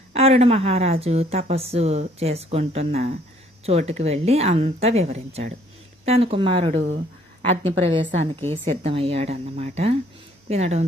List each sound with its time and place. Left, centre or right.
0.1 s a woman's voice: right